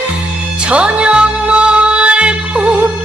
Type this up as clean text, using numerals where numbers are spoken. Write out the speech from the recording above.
저녁 노을.